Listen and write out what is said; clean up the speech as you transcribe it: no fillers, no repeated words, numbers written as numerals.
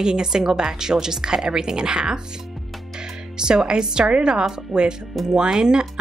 Making a single batch, you'll just cut everything in half. So I started off with one